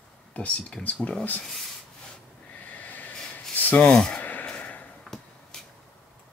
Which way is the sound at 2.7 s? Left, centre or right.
Left.